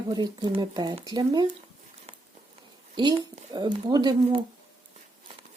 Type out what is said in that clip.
Виворітніми петлями і будемо.